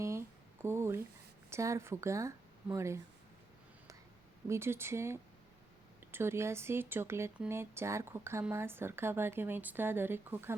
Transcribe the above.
કુલ ચાર ફુગ્ગા મળે. બીજું છે, 84 ચોકલેટને ચાર ખોખામાં સરખા ભાગે વહેંચતા દરેક ખોખામાં.